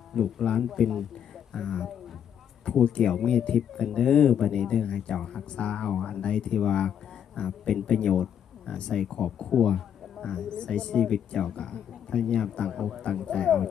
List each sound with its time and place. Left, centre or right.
0.1 s speech: centre
1.5 s speech: centre
3.0 s speech: centre